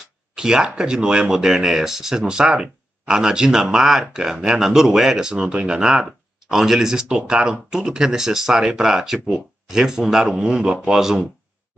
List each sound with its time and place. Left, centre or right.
0.4 s speech: centre